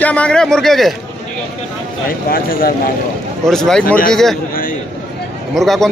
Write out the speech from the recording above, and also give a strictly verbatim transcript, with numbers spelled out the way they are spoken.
क्या मांग रहे हो मुर्गे के? भाई पाँच हजार मांग रहा हूँ। और इस वाइट मुर्गी के? मुर्गा कौन?